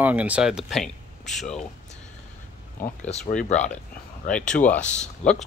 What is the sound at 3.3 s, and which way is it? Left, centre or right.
Speech, left.